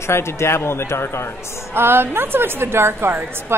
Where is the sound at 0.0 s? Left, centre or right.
Left.